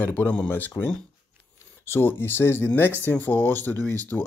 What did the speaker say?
At the bottom of my screen. So it says the next thing for us to do is to